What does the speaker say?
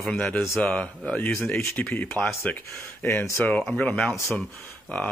Them that is using HDPE plastic, and so I'm going to mount some